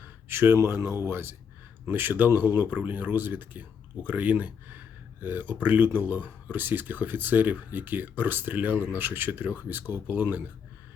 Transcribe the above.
Що я маю на увазі? Нещодавно Головне управління розвідки України оприлюднило російських офіцерів, які розстріляли наших чотирьох військовополонених.